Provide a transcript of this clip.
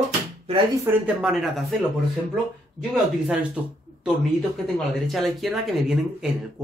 Pero hay diferentes maneras de hacerlo. Por ejemplo, yo voy a utilizar estos tornillitos que tengo a la derecha y a la izquierda que me vienen en el